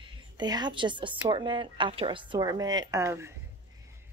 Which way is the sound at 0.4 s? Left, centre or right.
Centre.